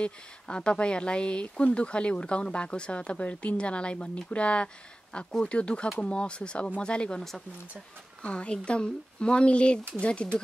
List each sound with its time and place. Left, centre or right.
0.0 s speech: left